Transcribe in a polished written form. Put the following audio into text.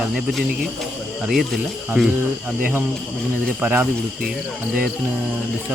അതിനെപ്പറ്റി എനിക്ക് അറിയത്തില്ല. അത് അദ്ദേഹം ഇതിനെതിരെ പരാതി കൊടുക്കുകയും അദ്ദേഹത്തിന്.